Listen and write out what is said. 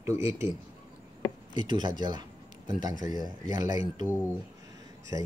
To 18. Itu sajalah tentang saya. Yang lain tu saya.